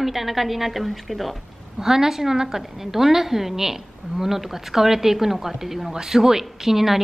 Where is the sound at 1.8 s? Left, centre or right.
Centre.